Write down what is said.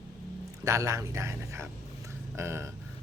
ด้านล่างนี้ได้นะครับ